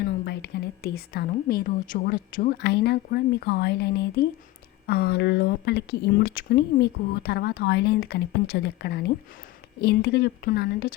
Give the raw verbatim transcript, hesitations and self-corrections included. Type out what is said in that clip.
నేను బయటకు అనేది తీస్తాను, మీరు చూడొచ్చు. అయినా కూడా మీకు ఆయిల్ అనేది లోపలికి ఇముడ్చుకుని మీకు తర్వాత ఆయిల్ అనేది కనిపించదు ఎక్కడ అని. ఎందుకు చెప్తున్నానంటే.